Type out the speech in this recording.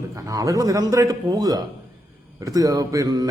കാരണം ആളുകൾ നിരന്തരമായിട്ട് പോവുക എടുത്ത് പിന്നെ.